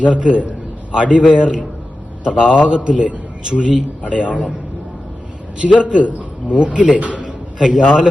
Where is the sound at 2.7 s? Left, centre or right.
Right.